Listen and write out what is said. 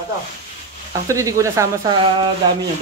Actually, di ko nasama sa dami niyan.